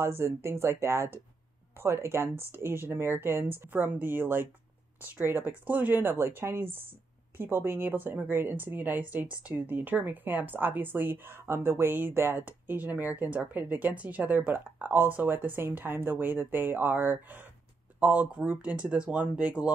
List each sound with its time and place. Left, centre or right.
0.0 s speech: right; by 19.7 s centre